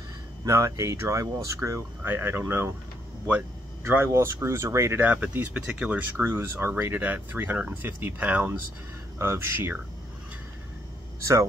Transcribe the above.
not a drywall screw. I don't know what drywall screws are rated at, but these particular screws are rated at 350 pounds of shear. So